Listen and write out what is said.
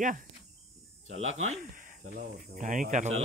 चला कहीं? चला और कहीं करो।